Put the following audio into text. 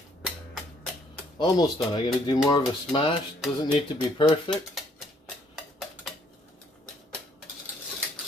Almost done. I'm going to do more of a smash. Doesn't need to be perfect.